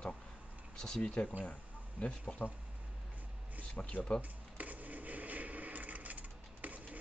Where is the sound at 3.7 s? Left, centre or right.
Left.